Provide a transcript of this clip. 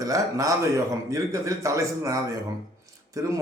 நாத யோகம் இருக்கிறதுல தலை சிறந்த நாத யோகம்.